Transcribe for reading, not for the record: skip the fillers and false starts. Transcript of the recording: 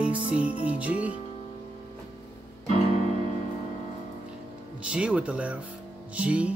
C, E, G. G with the left, G,